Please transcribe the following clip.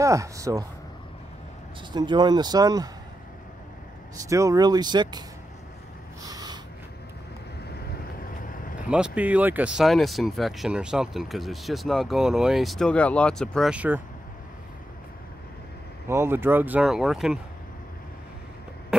Yeah, so just enjoying the sun. Still really sick. Must be like a sinus infection or something, because it's just not going away. Still got lots of pressure. All the drugs aren't working.